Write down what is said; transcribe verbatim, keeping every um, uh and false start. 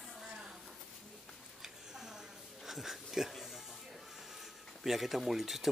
Mira qué tan bonito este.